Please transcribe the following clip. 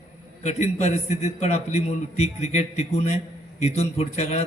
कठीण परिस्थितीत पण आपली ती क्रिकेट टिकून आहे. इथून पुढच्या काळात.